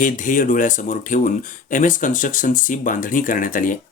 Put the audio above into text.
हे ध्येय डोळ्यासमोर ठेवून MS कन्स्ट्रक्शन्सची बांधणी करण्यात आली आहे.